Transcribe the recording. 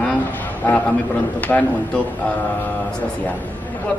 Kami peruntukkan untuk sosial. Buat